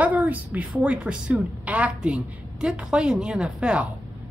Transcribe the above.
Weathers, before he pursued acting, did play in the NFL.